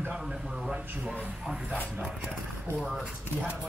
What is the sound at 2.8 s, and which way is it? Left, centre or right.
Speech, centre.